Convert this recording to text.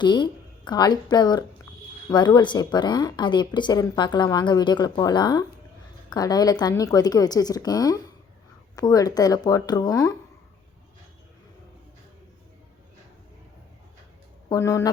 Cauliflower வறுவல் செய்ய போகிறேன். அது எப்படி செய்கிறதுன்னு பார்க்கலாம். வாங்க வீடியோக்குள்ளே போகலாம். கடாயில் தண்ணி கொதிக்க வச்சு வச்சுருக்கேன். பூ எடுத்து அதில் போட்டுருவோம். ஒன்று ஒன்றா.